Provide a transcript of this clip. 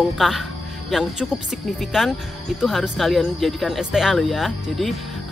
Bongkah yang cukup signifikan itu harus kalian jadikan STA loh ya. Jadi